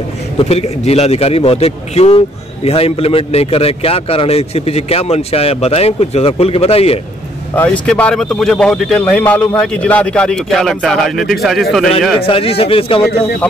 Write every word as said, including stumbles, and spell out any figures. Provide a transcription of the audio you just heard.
तो फिर जिलाधिकारी महोदय क्यों यहाँ इम्प्लीमेंट नहीं कर रहे, क्या कारण है, इसके पीछे क्या मंशा है, बताएं कुछ जरा खुल के बताइए। इसके बारे में तो मुझे बहुत डिटेल नहीं मालूम है कि जिलाधिकारी तो क्या लगता है राजनीतिक साजिश तो नहीं है? साजिश है फिर इसका मतलब।